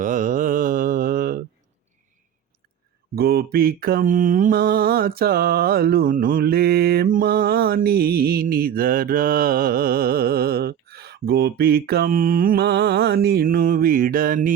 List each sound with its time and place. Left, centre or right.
0.0 s mantra: right
3.2 s mantra: right